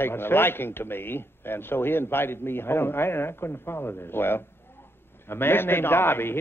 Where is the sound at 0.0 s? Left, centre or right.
Left.